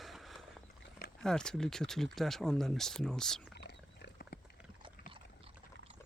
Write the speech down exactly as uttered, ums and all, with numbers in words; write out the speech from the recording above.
Her türlü kötülükler onların üstüne olsun.